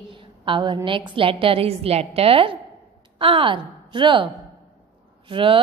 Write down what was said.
Our next letter is letter R. R. R.